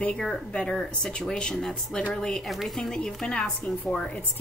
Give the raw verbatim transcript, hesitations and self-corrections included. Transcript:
Bigger, better situation. That's literally everything that you've been asking for. It's